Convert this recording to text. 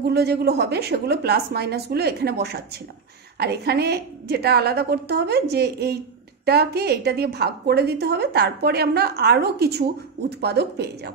যেগুলো হবে সেগুলো প্লাস মাইনাসগুলো এখানে বসাচ্ছিলাম। আর এখানে যেটা আলাদা করতে হবে যে এইটাকে এইটা দিয়ে ভাগ করে দিতে হবে, তারপরে আমরা আরও কিছু উৎপাদক পেয়ে যাব।